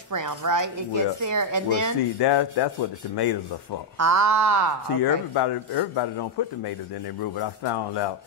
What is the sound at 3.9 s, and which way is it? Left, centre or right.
Speech, right.